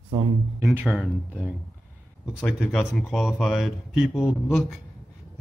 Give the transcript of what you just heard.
Some intern thing. Looks like they've got some qualified people. Look.